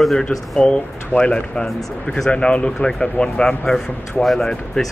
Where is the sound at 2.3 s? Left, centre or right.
Centre.